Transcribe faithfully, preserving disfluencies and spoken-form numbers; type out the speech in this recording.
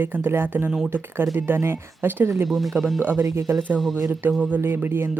ಬೇಕಂತಲೇ ಆತನನ್ನು ಊಟಕ್ಕೆ ಕರೆದಿದ್ದಾನೆ. ಅಷ್ಟರಲ್ಲಿ ಭೂಮಿಕಾ ಬಂದು ಅವರಿಗೆ ಕೆಲಸ ಇರುತ್ತೆ, ಹೋಗಲಿ ಬಿಡಿ ಎಂದು.